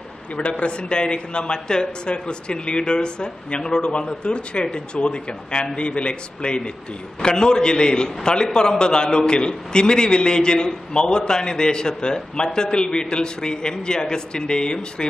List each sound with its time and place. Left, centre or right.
0.4 s a man's voice: left